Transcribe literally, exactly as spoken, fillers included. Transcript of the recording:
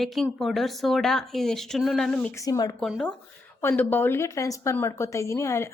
Baking powder, soda ಇದಿಷ್ಟನ್ನು ನಾನು mixie ಮಾಡಿಕೊಂಡು ಒಂದು ಬೌಲ್ಗೆ ಟ್ರಾನ್ಸ್ಫರ್ ಮಾಡ್ಕೋತಾ ಇದ್ದೀನಿ.